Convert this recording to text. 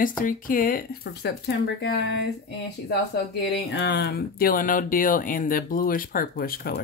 Mystery kit from September, guys. And she's also getting Deal or No Deal in the bluish purplish color.